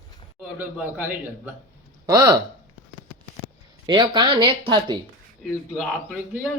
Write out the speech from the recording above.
ડબ્બા ખાઈ લે બા. હા, એ કાં ને જ થતી. એ તો આપણે ક્યાં.